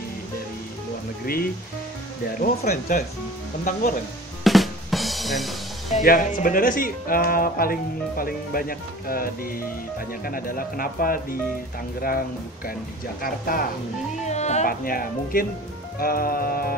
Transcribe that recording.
Dari luar negeri dan Oh, franchise kentang goreng. Dan ya sebenarnya sih paling paling banyak ditanyakan adalah kenapa di Tangerang bukan di Jakarta tempatnya. Mungkin.